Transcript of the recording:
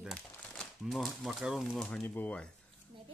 Да. Но макарон много не бывает.